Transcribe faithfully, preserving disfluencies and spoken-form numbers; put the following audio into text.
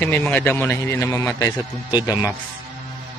May mga damo na hindi namamatay sa to the max.